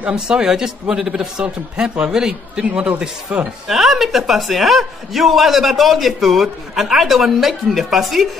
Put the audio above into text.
I'm sorry, I just wanted a bit of salt and pepper. I really didn't want all this fuss. I make the fussy, huh? You worry about all the food, and I the one making the fussy.